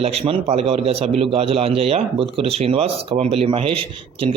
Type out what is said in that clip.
లక్ష్మణ్, పాలకవర్గ సభ్యులు గాజుల అంజయ్య, బుత్కూరి శ్రీనివాస్, కవ్వంపల్లి మహేష్, జింక.